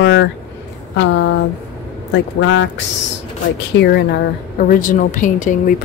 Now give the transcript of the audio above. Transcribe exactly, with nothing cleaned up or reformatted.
Uh, like rocks, like here in our original painting we